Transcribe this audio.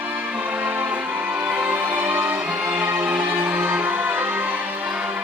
(no speech)